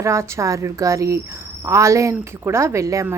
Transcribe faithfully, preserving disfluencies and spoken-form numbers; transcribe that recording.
శంకరాచార్యులు గారి ఆలయానికి కూడా వెళ్ళాము.